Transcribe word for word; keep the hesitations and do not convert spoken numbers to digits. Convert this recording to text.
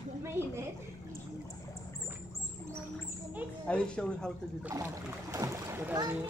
Mainit? I will show you how to do the pumpkin. But I will.